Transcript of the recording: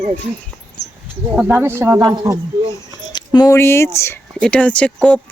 মরিচ, এটা হচ্ছে।